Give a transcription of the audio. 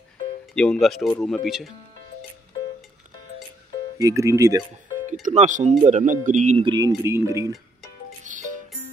ये उनका store room है पीछे। ये ग्रीनरी देखो कितना सुंदर है ना, green green green green.